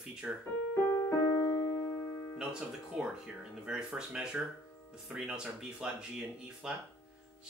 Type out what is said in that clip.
Feature notes of the chord here. In the very first measure, the three notes are B flat, G, and E flat.